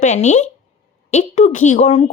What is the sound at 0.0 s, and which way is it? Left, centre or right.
Speech, left.